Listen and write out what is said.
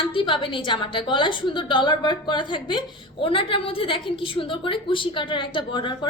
শান্তি পাবেন এই জামাটা। গলায় সুন্দর ডলার ওয়ার্ক করা থাকবে। ওড়নাটার মধ্যে দেখেন কি সুন্দর করে কুশি কাটার একটা বর্ডার করা।